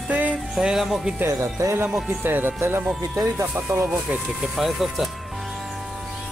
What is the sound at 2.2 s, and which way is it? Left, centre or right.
Speech, right.